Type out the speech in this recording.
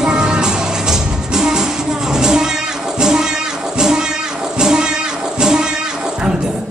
عمدا.